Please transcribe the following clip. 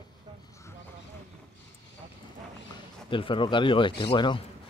Del ferrocarril oeste. Bueno,